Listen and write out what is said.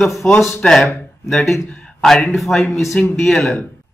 The first step, that is identify missing DLL.